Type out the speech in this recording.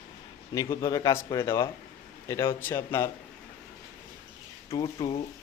নিখুঁতভাবে কাজ করে দেওয়া। এটা হচ্ছে আপনার 22।